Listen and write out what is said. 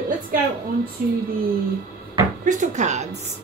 Let's go on to the crystal cards.